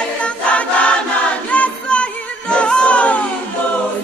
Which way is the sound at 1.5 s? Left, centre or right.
Left.